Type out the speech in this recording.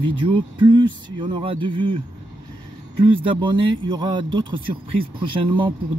Vidéos, plus il y en aura de vues, plus d'abonnés, il y aura d'autres surprises prochainement pour.